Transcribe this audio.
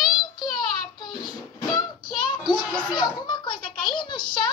Quietos, tão quietos que se alguma coisa cair no chão,